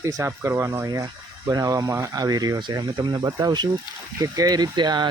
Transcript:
સાફ કરવાનો અહીંયા બનાવવામાં આવી રહ્યો છે. અમે તમને બતાવશું કે કઈ રીતે આ.